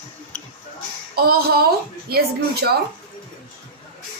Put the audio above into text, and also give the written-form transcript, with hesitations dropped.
Oho, jest Grucio.